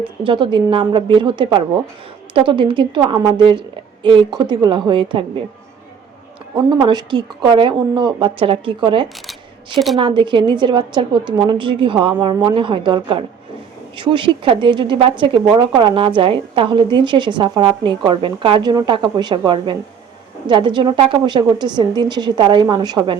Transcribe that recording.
যতদিন না আমরা বের হতে পারবো ততদিন কিন্তু আমাদের এই ক্ষতিগুলো হয়ে থাকবে। অন্য মানুষ কি করে, অন্য বাচ্চারা কি করে সেটা না দেখে নিজের বাচ্চার প্রতি মনোযোগী হওয়া আমার মনে হয় দরকার। সুশিক্ষা দিয়ে যদি বাচ্চাকে বড় করা না যায় তাহলে দিন শেষে সাফার আপনিই করবেন। কার জন্য টাকা পয়সা গড়বেন? যাদের জন্য টাকা পয়সা করতেছেন দিন শেষে তারাই মানুষ হবেন।